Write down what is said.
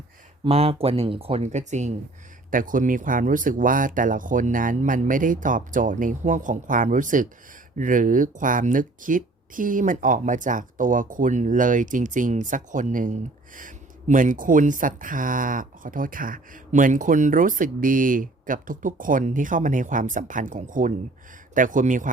มากกว่าหนึ่งคนก็จริง แต่คุณมีความรู้สึกว่าแต่ละคนนั้นมันไม่ได้ตอบโจทย์ในห้วงของความรู้สึก หรือความนึกคิดที่มันออกมาจากตัวคุณเลยจริงๆ สักคนหนึ่ง เหมือนคุณศรัทธาขอโทษค่ะ เหมือนคุณรู้สึกดีกับทุกๆคนที่เข้ามาในความสัมพันธ์ของคุณ แต่คุณมีความ